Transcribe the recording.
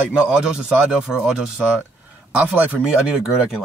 Like, no, all jokes aside though, for all jokes aside, I feel like for me, I need a girl that can